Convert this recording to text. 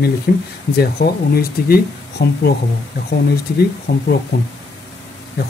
লিখিম যে 119 ডিগ্ৰী সম্পূৰক হ'ব, 119 ডিগ্ৰী সম্পূৰক কোণ।